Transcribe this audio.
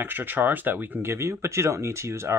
Extra charge that we can give you, but you don't need to use our